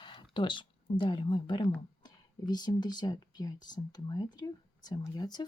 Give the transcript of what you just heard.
Тож, далі ми беремо 85 см, це моя цифра.